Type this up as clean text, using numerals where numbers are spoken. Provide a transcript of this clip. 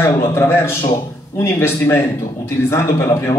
Euro attraverso un investimento, utilizzando per la prima